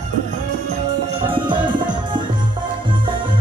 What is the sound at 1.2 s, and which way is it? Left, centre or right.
Music, centre.